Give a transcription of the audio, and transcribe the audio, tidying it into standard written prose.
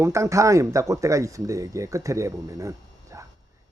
땅탕입니다. 꽃대가 있습니다. 여기에 끝에 보면은. 자.